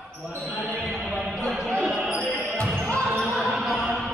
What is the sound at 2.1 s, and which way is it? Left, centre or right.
Basketball bounce, centre.